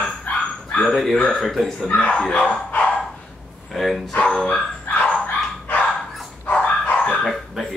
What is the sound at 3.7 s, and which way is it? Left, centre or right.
Music, centre.